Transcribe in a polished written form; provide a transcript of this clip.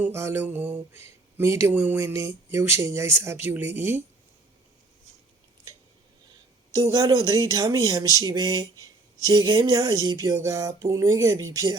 အားလုံးကို မီးတဝင်းဝင်းနှင့် ရုပ်ရှင်ရိုက်စပြုလေ၏။သူကတော့ သတိထားမိဟန်မရှိဘဲ ရေခဲများအရည်ပျော်ကာ ပူနွေးခဲ့ပြီဖြစ်။